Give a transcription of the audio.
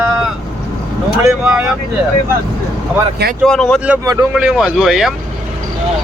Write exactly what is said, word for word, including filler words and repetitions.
ડુંગળીમાં એમ છે, અમારે ખેંચવાનો મતલબમાં ડુંગળીમાં જ હોય એમ.